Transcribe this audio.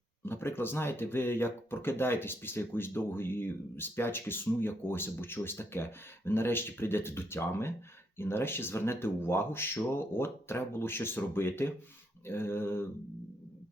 Наприклад, знаєте, ви як прокидаєтесь після якоїсь довгої спячки, сну якогось або чогось таке, ви нарешті прийдете до тями і нарешті звернете увагу, що от треба було щось робити.